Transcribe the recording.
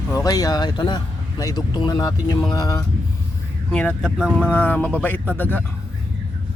Okay, ito na. Naidugtong na natin yung mga nginatngat ng mga mababait na daga.